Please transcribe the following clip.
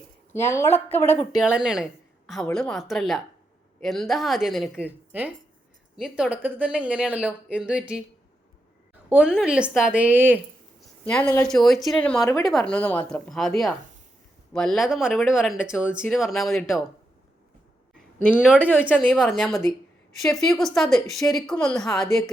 ഞങ്ങളൊക്കെ ഇവിടെ കുട്ടികൾ തന്നെയാണ്, അവള് മാത്രല്ല. എന്താ ഹാദിയ നിനക്ക്? നീ തുടക്കത്തിൽ തന്നെ ഇങ്ങനെയാണല്ലോ, എന്തു പറ്റി? ഒന്നുമില്ല ഉസ്താദേ, ഞാൻ നിങ്ങൾ ചോദിച്ചതിന് മറുപടി പറഞ്ഞു എന്ന് മാത്രം. ഹാദിയ വല്ലാതെ മറുപടി പറയണ്ട, ചോദിച്ചതിന് പറഞ്ഞാൽ മതി കേട്ടോ. നിന്നോട് ചോദിച്ചാൽ നീ പറഞ്ഞാൽ മതി. ഷെഫീഖ് ഉസ്താദ് ശരിക്കും ഒന്ന് ഹാദിയക്ക്.